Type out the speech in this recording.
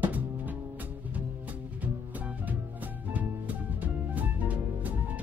(no speech)